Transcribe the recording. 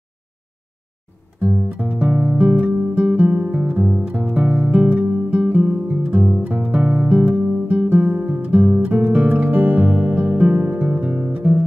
(no speech)